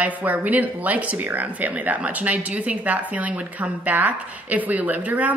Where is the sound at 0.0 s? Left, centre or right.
Right.